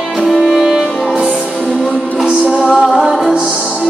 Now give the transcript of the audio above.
عصفور اجا على.